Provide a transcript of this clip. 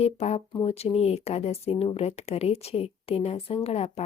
પાપમોચની એકાદશીનું વ્રત કરે છે તેના સંગળા.